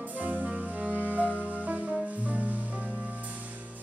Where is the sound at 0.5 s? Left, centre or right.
Centre.